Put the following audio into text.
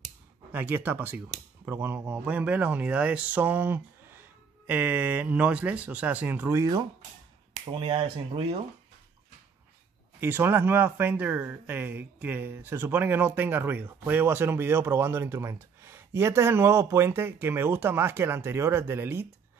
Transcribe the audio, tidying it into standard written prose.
Aquí está pasivo. Pero como pueden ver, las unidades son noiseless, o sea, sin ruido. Son unidades sin ruido. Y son las nuevas Fender que se supone que no tenga ruido. Pues yo voy a hacer un video probando el instrumento. Y este es el nuevo puente que me gusta más que el anterior, el del Elite.